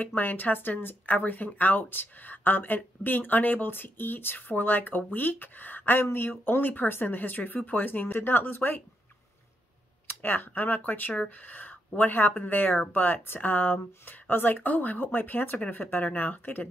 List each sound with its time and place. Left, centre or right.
0.0 s speech: left
10.0 s speech: left